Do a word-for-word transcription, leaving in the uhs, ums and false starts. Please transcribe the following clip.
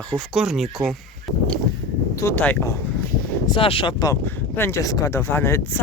W kurniku. Tutaj o, za szopą będzie składowany.